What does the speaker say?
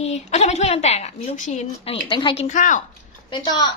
เอาทำไมถ้วยมันแตกอ่ะ มีลูกชิ้น อันนี้แตงไทยกินข้าว เป็นต่อ